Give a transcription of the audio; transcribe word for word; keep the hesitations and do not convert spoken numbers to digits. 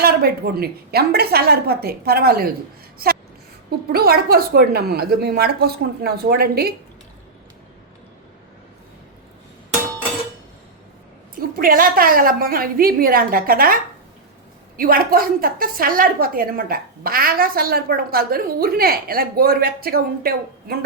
చల్లారబెట్టుకోండి, ఎంబడే చల్లారిపోతాయి, పర్వాలేదు. ఇప్పుడు వడపోసుకోండి అమ్మ. అది మేము వడపోసుకుంటున్నాం చూడండి. ఇప్పుడు ఎలా తాగాలమ్మా ఇది మీరు అంట కదా. ఈ వడపోసిన తర్వాత చల్లారిపోతాయి అనమాట. బాగా చల్లారిపోవడం కాదు కానీ ఊరినే ఇలా గోరువెచ్చగా ఉంటే ఉండ.